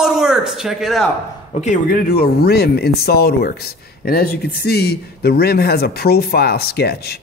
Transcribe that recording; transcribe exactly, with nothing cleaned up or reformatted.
SolidWorks, check it out. Okay, we're gonna do a rim in SolidWorks. And as you can see, the rim has a profile sketch.